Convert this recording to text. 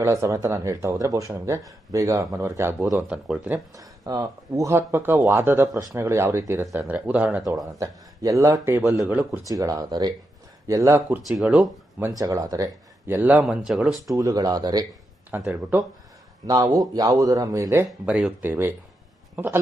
ಸಮೇತ ನಾನು ಹೇಳ್ತಾ ಹೋದರೆ ಬಹುಶಃ ನಿಮಗೆ ಬೇಗ ಮನವರಿಕೆ ಆಗ್ಬೋದು ಅಂತ ಅಂದ್ಕೊಳ್ತೀನಿ. ಊಹಾತ್ಮಕ ವಾದದ ಪ್ರಶ್ನೆಗಳು ಯಾವ ರೀತಿ ಇರುತ್ತೆ ಅಂದರೆ, ಉದಾಹರಣೆ ತಗೊಳ್ಳೋಣಂತೆ. ಎಲ್ಲ ಟೇಬಲ್ಗಳು ಕುರ್ಚಿಗಳಾದರೆ, ಎಲ್ಲ ಕುರ್ಚಿಗಳು ಮಂಚಗಳಾದರೆ, ಎಲ್ಲ ಮಂಚಗಳು ಸ್ಟೂಲುಗಳಾದರೆ ಅಂತ ಹೇಳ್ಬಿಟ್ಟು ನಾವು ಯಾವುದರ ಮೇಲೆ ಬರೆಯುತ್ತೇವೆ ಅಂತ.